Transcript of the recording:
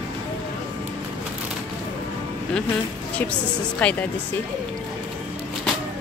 Чипсысыз қайда десей.